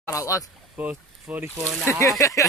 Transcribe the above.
Out, lad. 44 and a half.